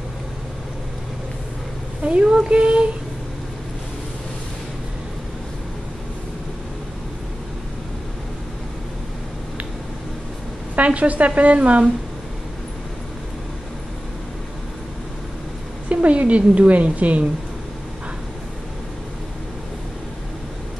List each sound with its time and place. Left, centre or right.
2.0 s speech: right
10.8 s a woman's voice: right
15.9 s a woman's voice: right